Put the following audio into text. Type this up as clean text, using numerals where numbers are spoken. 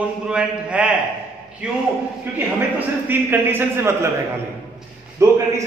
Congruent है। क्यों? क्योंकि हमें तो सिर्फ तीन कंडीशन से मतलब है, खाली दो कंडीशन।